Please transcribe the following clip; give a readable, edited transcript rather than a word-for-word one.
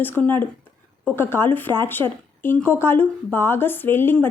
చూసుకున్నాడు. ఒక కాలు ఫ్రాక్చర్, ఇంకో కాలు బాగా స్వెల్లింగ్.